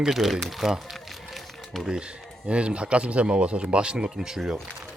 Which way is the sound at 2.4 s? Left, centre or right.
Centre.